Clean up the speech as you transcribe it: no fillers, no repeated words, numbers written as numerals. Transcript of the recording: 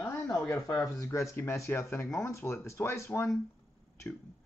All we got to fire off is Gretzky, Messier, Authentic Moments. We'll hit this twice. 1, 2.